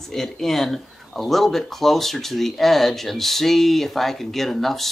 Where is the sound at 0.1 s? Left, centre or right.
Centre.